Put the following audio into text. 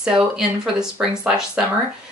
So in for the spring slash summer.